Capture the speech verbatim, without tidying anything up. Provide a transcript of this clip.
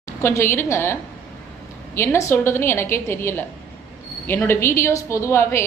கொஞ்சம் இருங்க, என்ன சொல்கிறதுன்னு எனக்கே தெரியலை. என்னோடய வீடியோஸ் பொதுவாகவே.